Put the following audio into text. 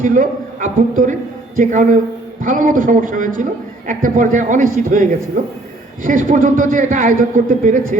ছিল আভ্যন্তরীণ, যে কারণে ভালো মতো সমস্যা হয়েছিল, একটা পর্যায়ে অনিশ্চিত হয়ে গেছিল। শেষ পর্যন্ত যে এটা আয়োজন করতে পেরেছে।